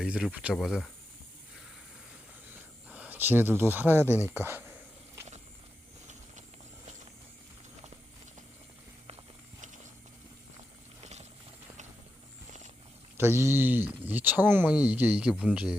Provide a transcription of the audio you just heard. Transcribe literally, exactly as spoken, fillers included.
이들을 붙잡아서 지네들도 살아야 되니까. 자, 이, 이 차광망이 이게, 이게 문제예요.